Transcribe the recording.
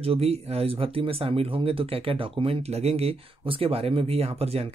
जो भी इस भर्ती में शामिल होंगे तो क्या क्या डॉक्यूमेंट लगेंगे उसके बारे में भी यहाँ पर जानकारी।